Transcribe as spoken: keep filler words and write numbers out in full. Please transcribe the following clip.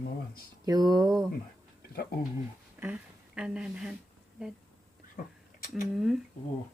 Vänster. Jo. Nej. Titta. Oh. Annan hand. Den. Så. Mm. Oh.